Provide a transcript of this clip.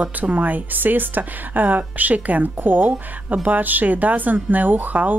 To my sister, she can call, but she doesn't know how.